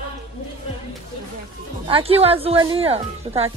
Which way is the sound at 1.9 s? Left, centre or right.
Centre.